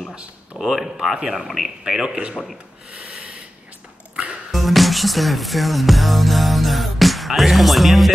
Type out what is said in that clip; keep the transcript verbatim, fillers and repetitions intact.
Todo en paz y en armonía, pero que es bonito. Y ya está. Ahora es como el diente.